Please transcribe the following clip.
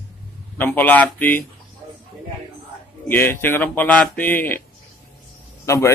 Rempolati. Nggih, sing Rempolati. Tambah.